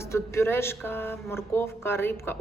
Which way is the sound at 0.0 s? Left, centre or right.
Centre.